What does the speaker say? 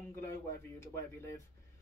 Bungalow, wherever you live.